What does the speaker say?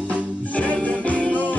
Je termino.